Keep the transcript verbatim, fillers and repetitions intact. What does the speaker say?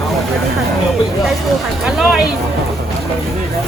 สวัสดีค่ะพี่ใจฟูค่ะ อร่อย